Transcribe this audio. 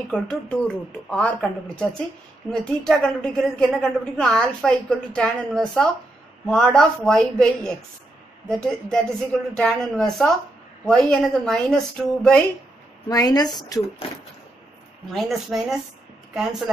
Equal to 2 root 2. R கண்டுபிடிச்சாச்சு. இனிமேல் theta கண்டுபிடிக்கிறதுக்கு என்ன கண்டுபிடிக்கணும்? Alpha equal to tan inverse of mod of y by x. That is equal to tan inverse of y எனது minus 2 by minus 2. Minus minus cancel.